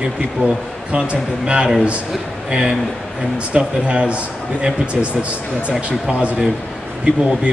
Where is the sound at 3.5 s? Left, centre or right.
Right.